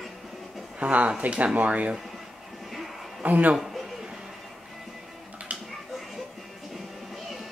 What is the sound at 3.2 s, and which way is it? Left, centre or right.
Speech, right.